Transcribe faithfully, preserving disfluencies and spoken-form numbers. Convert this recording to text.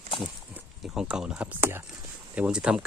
นี่นี่ของเก่านะครับ เสียเดี๋ยวผมจะทำ